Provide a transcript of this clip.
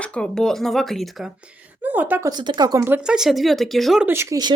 Бо нова клітка. Ну, а так, оце така комплектація, дві отакі жордочки, ще.